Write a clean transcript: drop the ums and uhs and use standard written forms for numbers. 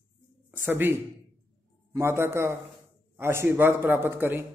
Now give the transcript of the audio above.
सभी माता का आशीर्वाद प्राप्त करें।